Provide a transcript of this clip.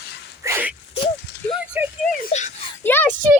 Dur çekil. Ya şu.